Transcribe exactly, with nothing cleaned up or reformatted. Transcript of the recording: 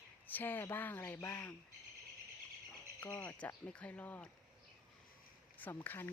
แช่บ้างอะไรบ้าง ก็จะไม่ค่อยรอด สำคัญ